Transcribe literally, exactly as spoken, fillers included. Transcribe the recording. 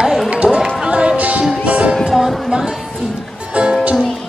I don't like shoes upon my feet. Too.